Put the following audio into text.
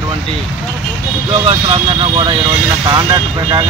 ఉద్యోగస్తులందరినీ కూడా ఈ రోజున కాంట్రాక్ట్ ప్రకారం.